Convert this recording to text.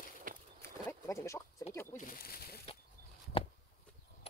Давай в один мешок сорняки в другую землю.